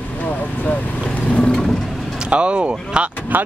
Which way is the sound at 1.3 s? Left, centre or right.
Left.